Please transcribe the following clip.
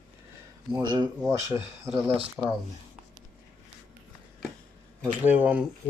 Може, ваше реле справне. Можливо, вам.